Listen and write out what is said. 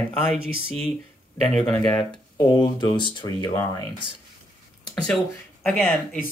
And IGC, then you're gonna get all those three lines. So again, it's